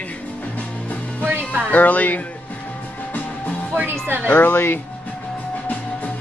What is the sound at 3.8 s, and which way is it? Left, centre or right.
Speech, right.